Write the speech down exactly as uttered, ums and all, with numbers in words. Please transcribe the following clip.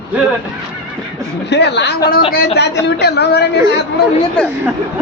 ಏ ಲಾಂಗ್ ಮಾಡೋ ಕೈ ಚಾಚಲಿ ಬಿಟ್ಟೆ ಲೋ ಮರ ನೀನು ಆತ್ ಬಿಡು ಮುಗೀತು.